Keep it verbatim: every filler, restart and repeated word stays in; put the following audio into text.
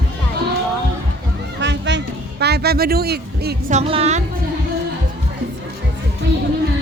ไปไปไปไปมาดูอีกอีกสองร้าน ไปอยู่ตรงนี้นะ